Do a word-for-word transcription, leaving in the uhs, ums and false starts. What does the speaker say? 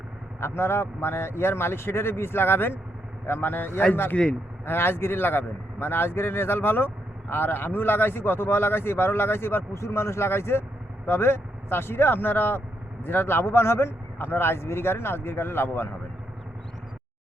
আপনারা মানে ইয়ার মালিক শেডের বীজ লাগাবেন, আহ, মানে ইয়ার মাল- আইস গ্রিন। হ্যাঁ, আইসগিরির লাগাবেন, মানে আইসগিরির রেজাল্ট ভালো। আর আমিও লাগাইছি, গতবার লাগাইছি, এবারও লাগাইছি, এবার প্রচুর মানুষ লাগাইছে। তবে চাষিরা আপনারা যেটা লাভবান হবেন, আপনারা আইসবেরি গাড়েন, আইসবেরি গাড়লে লাভবান হবেন।